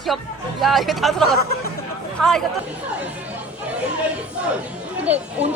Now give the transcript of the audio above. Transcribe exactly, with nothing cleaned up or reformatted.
귀엽. 야, 이거 다 들어갔어. 다 이거 또. 근데 온도.